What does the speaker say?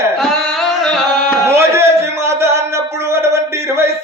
భోజేసి మాత అన్నప్పుడు అటువంటి 20.